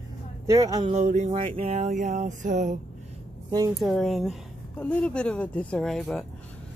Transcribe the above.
They're unloading right now, y'all, so things are in a little bit of a disarray, but